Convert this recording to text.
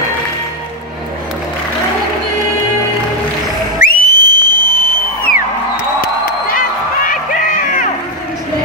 That's my girl!